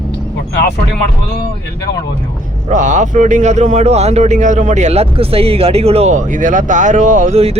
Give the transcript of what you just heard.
ಒಟ್ಟು off roading ಮಾಡ್ಬೋದು, ಎಲ್ಲಿ ಬೇಗ ಮಾಡ್ಬೋದು ನೀವು. Bro, off roading ಆದರೂ ಮಾಡು, ಆನ್ ರೋಡಿಂಗ್ ಆದರೂ ಮಾಡಿ, ಎಲ್ಲದಕ್ಕೂ ಸೈ ಈ ಗಾಡಿಗಳು. ಇದೆಲ್ಲ ತಾರು ಅದು ಇದು.